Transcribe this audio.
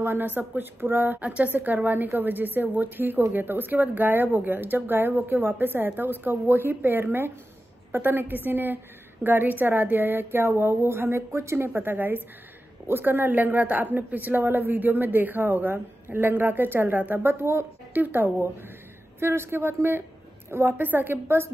वाना सब कुछ पूरा अच्छा से करवाने का वजह से वो ठीक हो गया था। उसके बाद गायब हो गया। जब गायब होके वापस आया था, उसका वही पैर में पता नहीं किसी ने गाड़ी चढ़ा दिया या क्या हुआ, वो हमें कुछ नहीं पता गाइस। उसका ना लंगड़ा था, आपने पिछला वाला वीडियो में देखा होगा, लंगड़ा के चल रहा था, बट वो एक्टिव था वो। फिर उसके बाद में वापस आके बस।